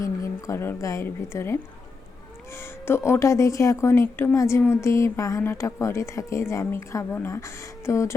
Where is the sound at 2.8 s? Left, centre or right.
Left.